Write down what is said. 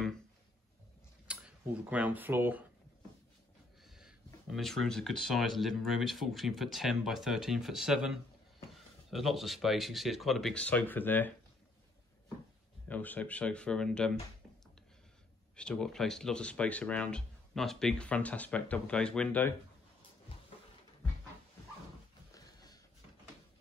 All the ground floor. And this room's a good size living room. It's 14 foot 10 by 13 foot 7. So there's lots of space. You can see there's quite a big sofa there, L-shaped sofa, and still got place, lots of space around. Nice big front aspect double glazed window.